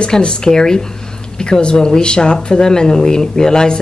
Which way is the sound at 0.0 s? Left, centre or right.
Left.